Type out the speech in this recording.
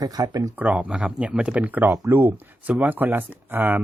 คล้ายๆเป็นกรอบนะครับเนี่ยมันจะเป็นกรอบรูป สมมติว่าคนละ